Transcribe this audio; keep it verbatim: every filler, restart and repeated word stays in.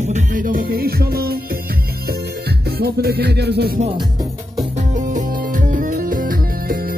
خودت پیدا بکه انشالله. صوت لكن دیار زور سپاس.